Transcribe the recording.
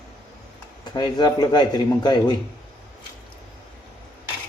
खायचं आपलं काहीतरी, मग काय होय.